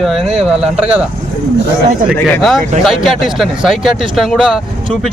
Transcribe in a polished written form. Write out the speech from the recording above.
వాళ్ళు అంటారు కదా, సైకాట్రిస్ట్ అని కూడా చూపించ.